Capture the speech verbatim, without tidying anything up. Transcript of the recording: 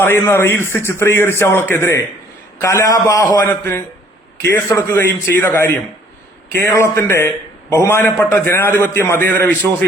പറയുന്ന റീൽസ് ചിത്രീകരിച്ചവൾക്കെതിരെ കലാപാഹ്വാനത്തിന് കേസെടുക്കുകയും ചെയ്ത കാര്യം കേരളത്തിന്റെ ബഹുമാനപ്പെട്ട ജനാധിപത്യ മതേതര വിശ്വാസി.